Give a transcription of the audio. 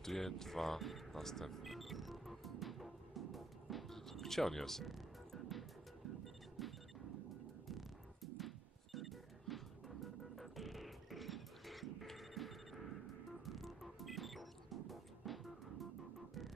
Dwie, dwa, następne. Gdzie on jest?